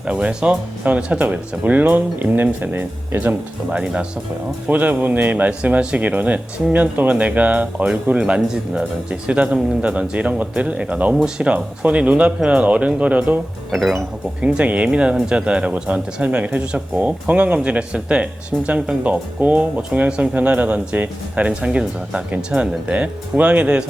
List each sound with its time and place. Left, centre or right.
0.0 s speech: centre
13.7 s speech: centre
14.4 s speech: centre